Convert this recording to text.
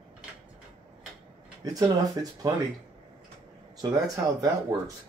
It's enough, it's plenty. So that's how that works.